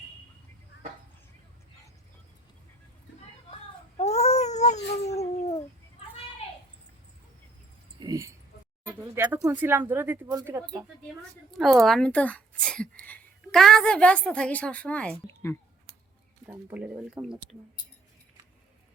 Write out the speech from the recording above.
এতক্ষণ ছিলাম, ধরে দিতে বলতে পারতাম। ও, আমি তো কাজে ব্যস্ত থাকি সবসময়। দাম বলে welcome back to.